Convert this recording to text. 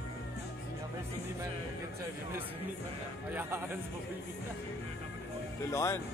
Vi har mistet ni mand. Jeg gentager, vi har mistet ni mand. Og jeg har hans mobil. Det er løgn.